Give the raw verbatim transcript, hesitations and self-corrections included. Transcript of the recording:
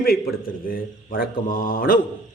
தூய்மைப்படுத்துறது வழக்கமான ஒன்று.